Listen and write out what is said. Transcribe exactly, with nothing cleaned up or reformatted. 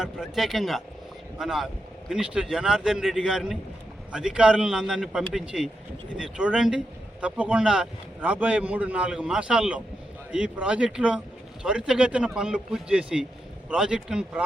ప్రత్యేకంగా మన మినిస్టర్ జనార్దన్ రెడ్డి గారిని, అధికారులను అందరినీ పంపించి ఇది చూడండి, తప్పకుండా రాబోయే మూడు నాలుగు మాసాల్లో ఈ ప్రాజెక్టులో త్వరితగతిన పనులు పూర్తి చేసి ప్రాజెక్టును.